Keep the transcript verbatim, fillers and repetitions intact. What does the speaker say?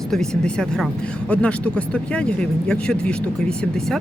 сто вісімдесят грам. Одна штука сто п'ять гривень, якщо дві штуки вісімдесят.